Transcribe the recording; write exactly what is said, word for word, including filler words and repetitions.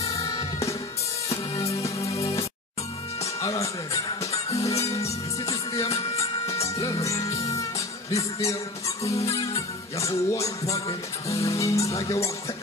All right then. You see this name? Level. This name, you have one for me. Like you want.